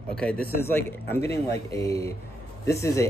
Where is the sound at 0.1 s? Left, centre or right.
Centre.